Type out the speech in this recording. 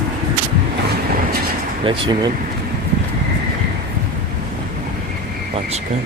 Lecimy. Paczkę.